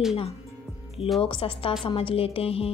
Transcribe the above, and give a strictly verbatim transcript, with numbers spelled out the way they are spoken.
मिलना। लोग सस्ता समझ लेते हैं।